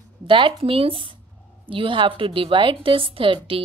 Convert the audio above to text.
That means you have to divide this 30